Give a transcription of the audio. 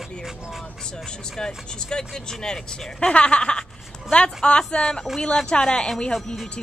Be her mom, so she's got good genetics here. That's awesome. We love Chahta, and we hope you do too.